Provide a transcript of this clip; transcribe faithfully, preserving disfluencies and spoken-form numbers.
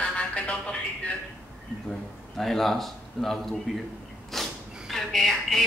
Aanmaken, dan pas ziet u het. Oké. Nou, helaas, dan houdt het op hier. Oké, ja.